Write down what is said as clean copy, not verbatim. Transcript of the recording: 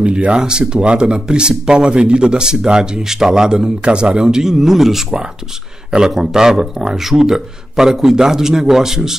Familiar situada na principal avenida da cidade, instalada num casarão de inúmeros quartos. Ela contava com ajuda para cuidar dos negócios.